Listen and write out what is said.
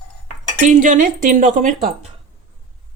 তিনজনের তিন রকমের কাপ।